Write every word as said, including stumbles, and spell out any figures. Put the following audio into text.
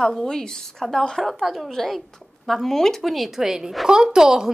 Luz, cada hora ela tá de um jeito. Mas muito bonito ele. Contorno.